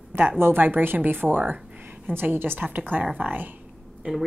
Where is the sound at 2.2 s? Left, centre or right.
Right.